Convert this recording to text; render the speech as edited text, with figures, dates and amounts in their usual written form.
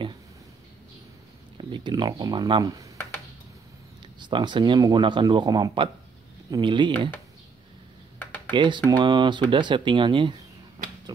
Bikin 0,6. Stangennya menggunakan 2,4 mili ya. Oke, semua sudah settingannya.